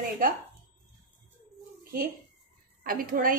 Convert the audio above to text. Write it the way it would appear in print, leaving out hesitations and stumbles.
रहेगा। कि अभी थोड़ा।